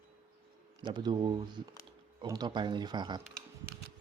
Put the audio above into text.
เราไปดู องค์ต่อไปกันเลยดีกว่าครับ